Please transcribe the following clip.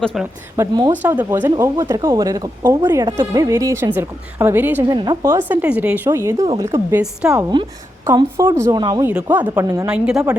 பண்ணுவோம். But most of the person ஒவ்வொருத்தருக்கும் ஒவ்வொரு இருக்கும், ஒவ்வொரு இடத்துக்குமே வேரியேஷன்ஸ் இருக்கும். அப்போ வேரியேஷன்ஸ் என்னென்னா, பர்சன்டேஜ் ரேஷியோ எது உங்களுக்கு பெஸ்ட்டாகவும் கம்ஃபர்ட் ஜோனாகவும் இருக்கோ அதை பண்ணுங்கள். நான் இங்கே தான்.